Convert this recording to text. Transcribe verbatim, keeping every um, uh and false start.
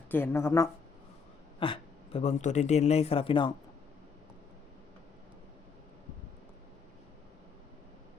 เจนเนาะครับเนาะ อ่ะไปเบิ่งตัวเด่นๆเลยครับพี่น้อง